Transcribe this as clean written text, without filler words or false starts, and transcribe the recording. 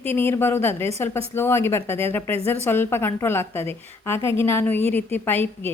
ನೀರು ಬರುವುದಾದರೆ ಸ್ವಲ್ಪ ಸ್ಲೋ ಆಗಿ ಬರ್ತದೆ, ಅದರ ಪ್ರೆಷರ್ ಸ್ವಲ್ಪ ಕಂಟ್ರೋಲ್ ಆಗ್ತದೆ. ಹಾಗಾಗಿ ನಾನು ಈ ರೀತಿ ಪೈಪ್ಗೆ.